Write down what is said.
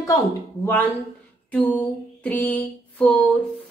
Count 1, 2, 3, 4.